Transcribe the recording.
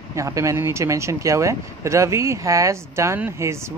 यहाँ पे मैंने नीचे मेंशन किया हुआ है, Ravi has done his.